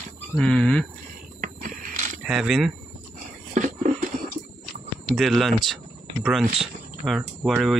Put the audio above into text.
Having their lunch, brunch, or whatever.